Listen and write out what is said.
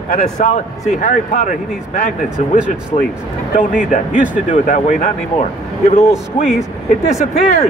And a solid, see, Harry Potter, he needs magnets and wizard sleeves. Don't need that. Used to do it that way, not anymore. Give it a little squeeze, it disappears.